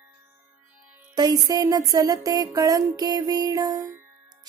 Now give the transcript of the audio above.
तैसे न चलते कळंके वीण.